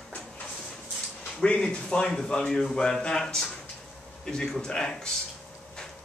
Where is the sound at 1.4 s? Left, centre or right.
Centre.